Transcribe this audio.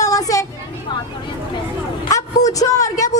लोगों से। अब पूछो और क्या।